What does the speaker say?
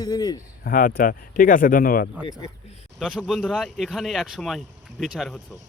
জিনিস। আচ্ছা, ঠিক আছে, ধন্যবাদ। দর্শক বন্ধুরা, এখানে এক সময় বিচার হতো।